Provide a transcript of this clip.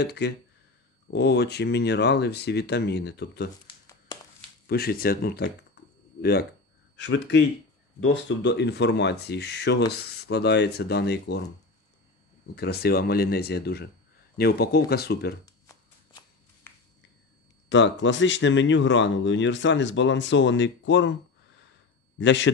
Овочі, мінерали, всі вітаміни. Тобто пишеться, ну так, як швидкий доступ до інформації, з чого складається даний корм. Красива малінезія дуже. Ні, упаковка супер. Так, класичне меню гранули. Універсальний збалансований корм для.